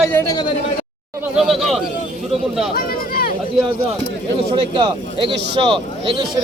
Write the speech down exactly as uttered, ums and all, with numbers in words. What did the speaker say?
ছোট কোনটা? দুই হাজার একুশশো টাকা, একুশশো, একুশশো।